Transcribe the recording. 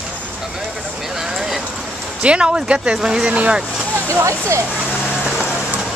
Jian always gets this when he's in New York. He likes it.